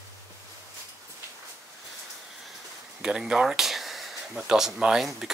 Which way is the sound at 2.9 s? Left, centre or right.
Centre.